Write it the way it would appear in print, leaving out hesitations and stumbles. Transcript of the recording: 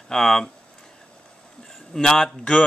Not good.